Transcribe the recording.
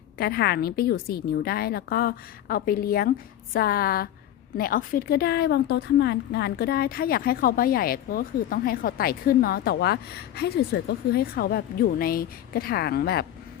กระถางนี้ไปอยู่ 4 นิ้วได้ แล้วก็เอาไปเลี้ยงจะในออฟฟิศก็ได้วางโต๊ะทำงานก็ได้ ถ้าอยากให้เขาใบใหญ่ก็คือต้องให้เขาไต่ขึ้นเนาะแต่ว่าให้สวยๆก็คือให้เขาแบบอยู่ในกระถางแบบ